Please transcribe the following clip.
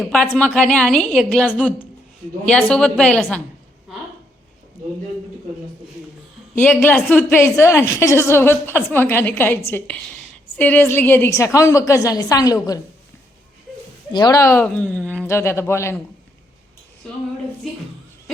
पाच मखाने आणि एक ग्लास दूध यासोबत प्यायला सांग. 2 दिवस बी टिकत नसतो ती. एक ग्लास दूध प्यायचं आणि त्याच्यासोबत पाच मखाने खायचे. सिरियसली घे दीक्षा, खाऊन बघ कसं झाले, सांग लवकर. एवढा जाऊ दे आता, बोलाय नको. सोम एवढं.